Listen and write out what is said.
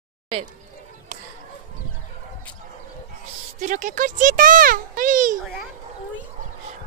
¡Pero qué cosita! ¡Ay! Hola. Uy.